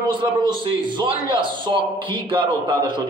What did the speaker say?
Mostrar pra vocês, olha só que garotada show de